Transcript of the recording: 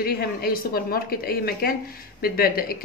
من اي سوبر ماركت، اي مكان بتباع.